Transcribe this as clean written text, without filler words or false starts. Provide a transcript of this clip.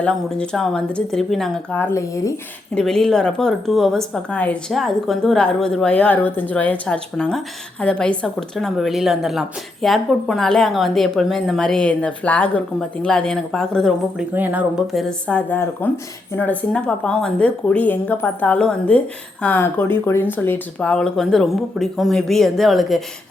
எல்லாம் முடிஞ்சிட்டு அவன் வந்துட்டு திருப்பி நாங்கள் காரில் ஏறி இங்கிட்டு வெளியில் வரப்போ ஒரு 2 ஹவர்ஸ் பக்கம் ஆயிடுச்சு. அதுக்கு வந்து ஒரு 60 ரூபாயோ 65 ரூபாயோ சார்ஜ் பண்ணாங்க. அதை பைசா கொடுத்துட்டு நம்ம வெளியில் வந்துடலாம். ஏர்போர்ட் போனாலே அங்கே வந்து எப்போதுமே இந்த மாதிரி இந்த ஃப்ளாக் இருக்கும் பார்த்தீங்களா, அது எனக்கு பார்க்குறது ரொம்ப பிடிக்கும். ஏன்னா ரொம்ப பெருசாக இதாக இருக்கும். என்னோடய சின்ன பாப்பாவும் வந்து கொடி எங்கே பார்த்தாலும் வந்து கொடி கொடின்னு சொல்லிகிட்டு இருப்பாள். அவளுக்கு வந்து ரொம்ப பிடிக்கும். மேபி வந்து அவளுக்கு.